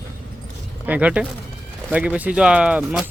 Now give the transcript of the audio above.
કંઈ ઘટે? બાકી પછી જો આ મસ્ત.